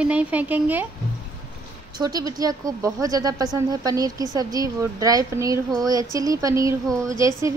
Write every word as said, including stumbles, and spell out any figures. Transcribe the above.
नहीं फेंकेंगे। छोटी बिटिया को बहुत ज़्यादा पसंद है पनीर की सब्ज़ी, वो ड्राई पनीर हो या चिली पनीर हो, जैसे भी।